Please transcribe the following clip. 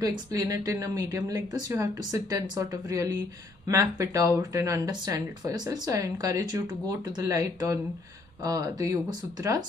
To explain it in a medium like this, you have to sit and sort of really map it out and understand it for yourself. So I encourage you to go to the light on the Yoga Sutras.